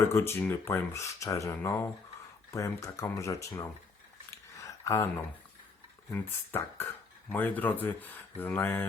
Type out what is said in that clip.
Godziny, powiem szczerze, no. Powiem taką rzecz, no. A no, więc tak, moi drodzy,